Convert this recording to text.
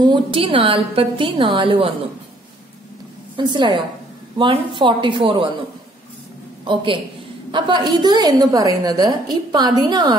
144 വന്നു. മനസ്സിലായോ? 144 വന്നു. ഓക്കെ, അപ്പൊ ഇത് എന്ന് പറയുന്നത് ഈ 16.